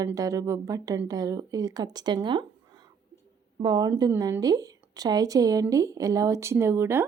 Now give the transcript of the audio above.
అంటారు, బొబ్బట్టు అంటారు. ఇది ఖచ్చితంగా బాగుంటుందండి. ట్రై చేయండి, ఎలా వచ్చిందో కూడా.